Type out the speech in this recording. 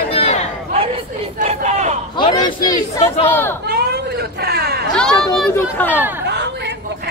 걸을 수 있어서. 걸을 수 있어서 너무 좋다. 진짜 너무 좋다. 너무 행복하다.